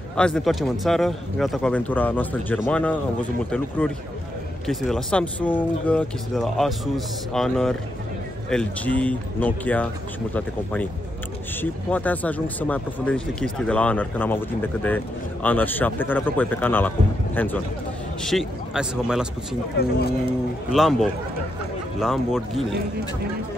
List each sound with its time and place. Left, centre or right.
0.1 s a man's voice: centre
19.8 s speech: left
20.7 s speech: centre